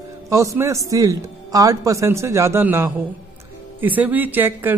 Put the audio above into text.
और उसमें सिल्ट 8% से ज़्यादा ना हो। इसे भी चेक।